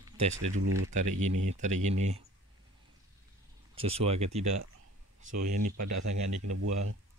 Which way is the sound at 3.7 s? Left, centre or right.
Centre.